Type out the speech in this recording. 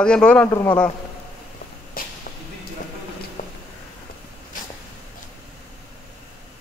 15 రోజులు అంటారు మళ్ళా.